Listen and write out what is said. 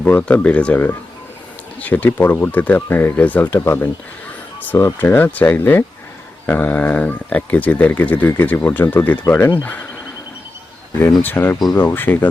উর্বরতা বেড়ে যাবে, সেটি পরবর্তীতে আপনার রেজাল্টটা পাবেন। সো আপনারা চাইলে 1 KG, 1.5 KG, 2 KG পর্যন্ত দিতে পারেন। রেণু ছাড়ার পূর্বে অবশ্যই এই কাজ।